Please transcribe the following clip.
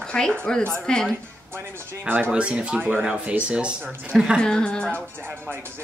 Pipe or this pen? I like always seeing a few blurred out faces. Proud to have my exhibit.